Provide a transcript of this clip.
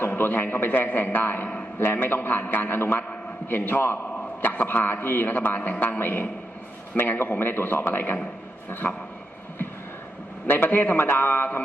ส่งตัวแทนเข้าไปแทรกแซงได้ และไม่ต้องผ่านการอนุมัติเห็นชอบจากสภาที่รัฐบาลแต่งตั้งมาเอง ไม่งั้นก็คงไม่ได้ตรวจสอบอะไรกันนะครับ ในประเทศธรรมดา